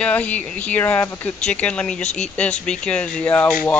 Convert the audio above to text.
Here I have a cooked chicken. Let me just eat this because, yeah,